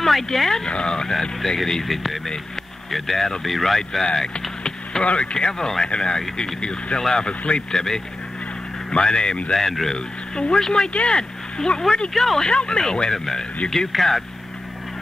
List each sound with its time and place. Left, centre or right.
0.0 s speech: centre
0.7 s speech: left
1.6 s speech: centre
4.0 s speech: centre
7.2 s speech: left
7.7 s speech: centre
9.0 s speech: centre
9.5 s speech: centre
9.9 s speech: left
12.1 s speech: centre
12.4 s speech: left